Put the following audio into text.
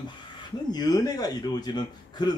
많은 연회가 이루어지는 그런.